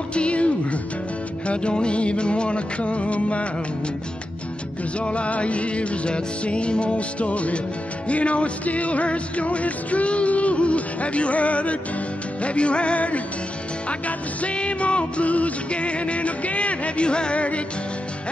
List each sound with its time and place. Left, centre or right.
0.1 s music: left
5.0 s music: left